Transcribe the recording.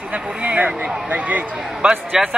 चीज़ें पूरी हैं या नहीं, यही चीज़। बस जैसा।